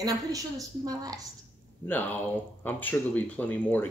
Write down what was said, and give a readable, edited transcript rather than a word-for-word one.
And I'm pretty sure this will be my last. No, I'm sure there'll be plenty more to